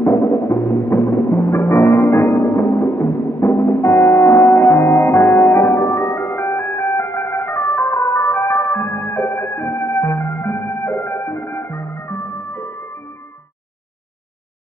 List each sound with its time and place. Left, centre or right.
0.0 s music: left